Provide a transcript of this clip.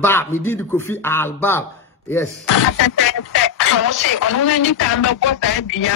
Me din de Kofi Albab. Yes. Pɛpɛɛpɛ ɛna ɔmo se ɔno no ni kan bɛbɔ saa dua.